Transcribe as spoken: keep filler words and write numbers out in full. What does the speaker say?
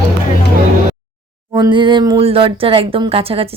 মন্দিরের মূল দরজার একদম কাছাকাছি।